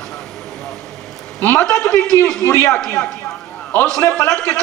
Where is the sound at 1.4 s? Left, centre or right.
Left.